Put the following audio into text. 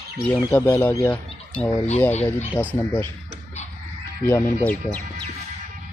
ये उनका बैल आ गया और ये आ गया जी 10 नंबर, ये अमीन भाई का।